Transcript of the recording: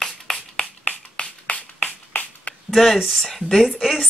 Dus dit is